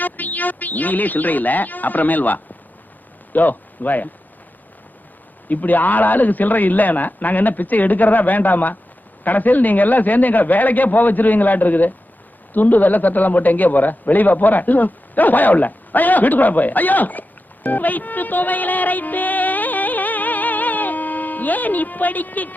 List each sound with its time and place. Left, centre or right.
0.0 s speech: left
5.5 s a man's voice: left